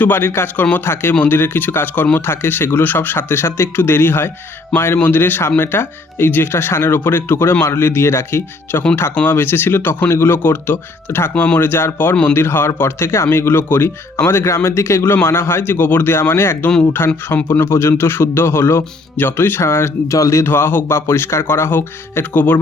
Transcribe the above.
বাড়ির কাজকর্ম থাকে, মন্দিরের কিছু কাজকর্ম থাকে, সেগুলো সব সাথে সাথে একটু দেরি হয়। মায়ের মন্দিরের সামনেটা এই যে একটা সানের ওপরে একটু করে মারুলি দিয়ে রাখি। যখন ঠাকুমা বেঁচে ছিল তখন এগুলো করতো, তো ঠাকুমা মরে যাওয়ার পর মন্দির হওয়ার পর থেকে আমি এগুলো করি। আমাদের গ্রামের দিকে এগুলো মানা হয় যে গোবর দেওয়া মানে একদম উঠান সম্পূর্ণ পর্যন্ত শুদ্ধ হলো, যতই জল দিয়ে ধোয়া হোক বা পরিষ্কার করা হোক, একটু গোবর।